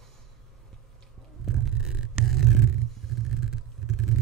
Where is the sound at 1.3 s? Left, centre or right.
Right.